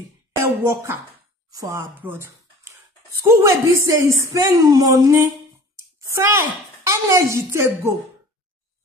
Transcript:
Worker for abroad. School wey be say e spend money, time, energy take go.